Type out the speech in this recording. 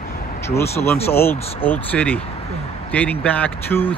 Jerusalem's old city, dating back two.